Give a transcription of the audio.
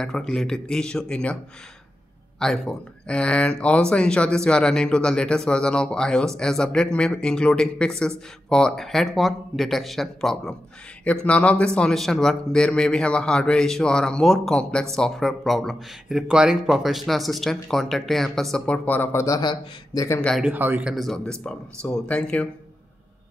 Network related issue in your iPhone. And also ensure this you are running to the latest version of iOS, as update may including fixes for headphone detection problem. If none of this solution work, there may be have a hardware issue or a more complex software problem requiring professional assistance. Contacting Apple support for a further help. They can guide you how you can resolve this problem. So thank you.